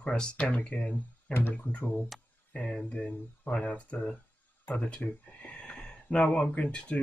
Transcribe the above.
Press M again and then Control, and then I have the other two. Now what I'm going to do